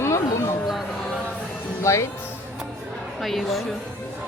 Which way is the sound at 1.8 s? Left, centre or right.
Left.